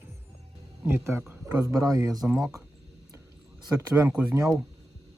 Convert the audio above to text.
І так, розбираю я замок. Серцевинку зняв.